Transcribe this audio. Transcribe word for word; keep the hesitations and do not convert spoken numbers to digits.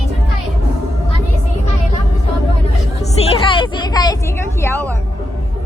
ชุดไข่ อันนี้สีไข่รับผิดชอบด้วยนะ สีใครสีใครสีเขียวๆอ่ะ